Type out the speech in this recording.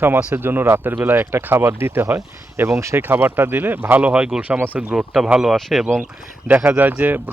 মাছের জন্য রাতের বেলায় একটা খাবার দিতে হয় এবং সেই খাবারটা দিলে ভালো হয়, গুলশা মাছের গ্রোথটা ভালো আসে এবং দেখা যায় যে।